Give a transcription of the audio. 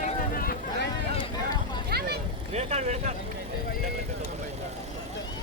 वेळ काढ, वेळ काढ.